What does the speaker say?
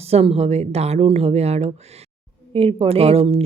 হবে, দারুণ হবে আরও। এরপরে গরম।